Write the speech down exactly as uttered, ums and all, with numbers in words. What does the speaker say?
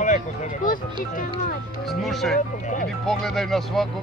Pustite mater. Slušaj, idi pogledaj na svakog.